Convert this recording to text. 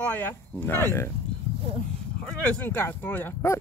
Ya. Na, Ọ na-esi nke atọ ya.